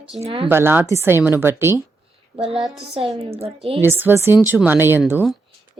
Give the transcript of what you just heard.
బలాతిశయమును బట్టి బలాతిశయమును బట్టి విశ్వసించు మనయందు.